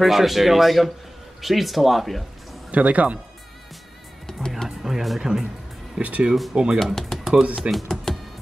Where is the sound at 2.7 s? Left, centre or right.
Right.